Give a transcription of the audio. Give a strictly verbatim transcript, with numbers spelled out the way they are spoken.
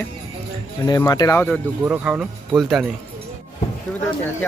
અને માટે લાવો તો ગોરો ખાવાનું ભૂલતા નહીં. તો મિત્રો, ત્યાંથી.